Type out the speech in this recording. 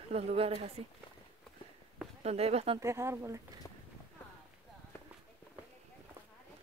Los lugares así, donde hay bastantes árboles.